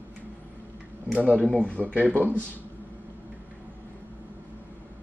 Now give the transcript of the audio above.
I'm gonna remove the cables.